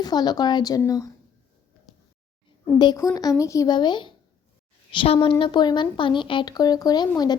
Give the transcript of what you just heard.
Follow করার জন্য। দেখুন আমি কিভাবে সামান্য পরিমাণ পানি অ্যাড করে করে ময়দা।